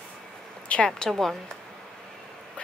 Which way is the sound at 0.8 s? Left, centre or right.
Centre.